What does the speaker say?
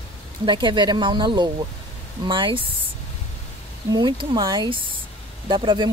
Da Echeveria Mauna Loa, mas muito mais, dá pra ver.